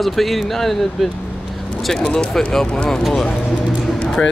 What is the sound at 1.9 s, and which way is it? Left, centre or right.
Speech, centre.